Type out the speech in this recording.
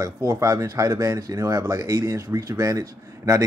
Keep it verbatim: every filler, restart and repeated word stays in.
Like a four or five inch height advantage, and he'll have like an eight inch reach advantage. And I think.